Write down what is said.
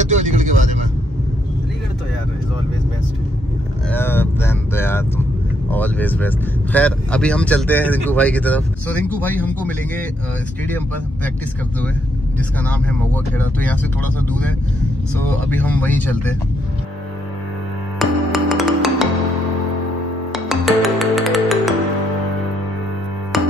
कहते हो अलीगढ़ के बारे में? अलीगढ़ तो यार is always best. तो यार तुम ऑलवेज बेस्ट। खैर अभी हम चलते हैं रिंकू भाई की तरफ। सो रिंकू भाई हमको मिलेंगे स्टेडियम पर प्रैक्टिस करते हुए, जिसका नाम है महुआ खेड़ा। तो यहाँ से थोड़ा सा दूर है, सो अभी हम वहीं चलते हैं।